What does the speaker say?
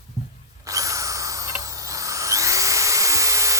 (no speech)